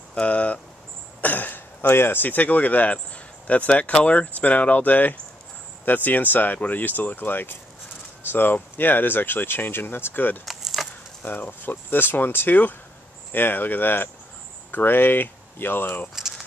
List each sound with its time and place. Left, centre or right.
0.1 s speech: centre
10.4 s a sound: centre
11.2 s speech: left
16.2 s keys jangling: centre